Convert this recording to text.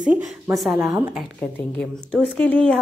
मसाला हम ऐड कर देंगे। तो इसके लिए यहाँ।